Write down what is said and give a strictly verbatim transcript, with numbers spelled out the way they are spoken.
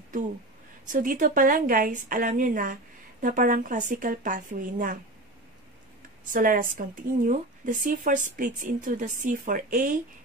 two. So, dito pa lang guys, alam nyo na na parang classical pathway na. So, let us continue. The C four splits into the C four A.